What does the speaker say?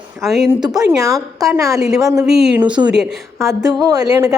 എന്ത് ഭംഗി. ആ കനാലിൽ വന്ന് വീണു സൂര്യൻ, അതുപോലെയാണ്.